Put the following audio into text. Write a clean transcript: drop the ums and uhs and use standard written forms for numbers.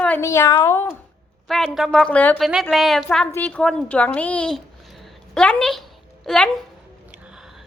ยไม่เอาแฟนก็บอกเลิกไปเม็ดแล้วสามสี่คนจวงนี้ เอื้อนนี่เอื้อน